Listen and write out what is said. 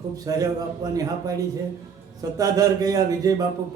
ખૂબ સહયોગ આપવાની હા પાડી છે. સત્તાધાર ગયા વિજય બાપુ.